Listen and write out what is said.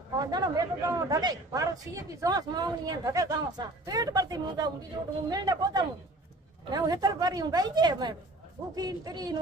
और जणो मैं तो जाऊँ धके, मारो सीए भी जांच मांगनी है, धके जाऊँ सा। पेट भरती मूं जाऊँ, बीजो तो मूं मिलने को जाऊँ। मैं हूँ हेतल भरी हूँ गई जे मैं भूखी तरी।